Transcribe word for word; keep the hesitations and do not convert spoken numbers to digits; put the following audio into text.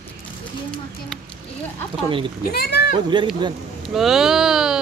Jadi yang makin iya apa? Terus ini durian. Oh, durian ini durian. Loh.